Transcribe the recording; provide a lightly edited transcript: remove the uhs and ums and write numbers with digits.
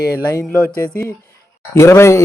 లైన్లో వచ్చేసి 20.